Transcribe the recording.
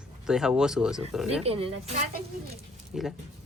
તો એ હા ઓછું ઓછું કરો. એટલે.